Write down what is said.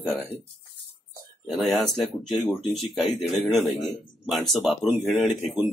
आहे. यांना या असल्या कुठच्याही गोष्टींशी काही देणं घेणं नाहीये. माणसं वापरून घेणं आणि फेकून.